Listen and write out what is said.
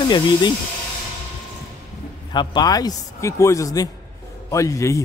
Minha vida, hein? Rapaz, que coisas, né? Olha aí.